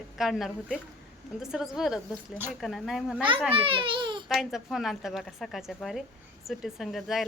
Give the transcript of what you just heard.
काढणार होते, पण दुसरंच बोलत बसले, हाय का नाही? नाही नाही सांगितलं. ताईंचा फोन आलता बघा सकाळच्या पारी, सुट्टी संगत जायला.